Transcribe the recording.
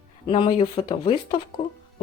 На мою фотовиставку.